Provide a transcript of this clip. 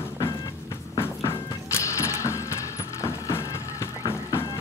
(no speech)